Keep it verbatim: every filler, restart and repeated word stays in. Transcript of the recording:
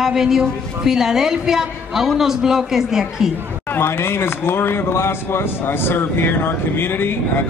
Avenue, Filadelfia, a unos bloques de aquí. My name is Gloria Velasquez. I serve here in our community at